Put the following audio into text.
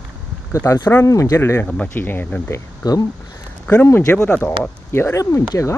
그 단순한 문제를 내가 금방 지적했는데 그런 문제보다도 여러 문제가.